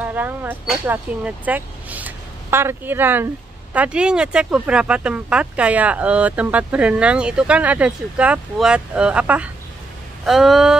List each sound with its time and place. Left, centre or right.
0.0 s speech: centre